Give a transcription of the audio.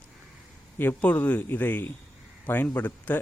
எப்பொழுது இதை பயன்படுத்த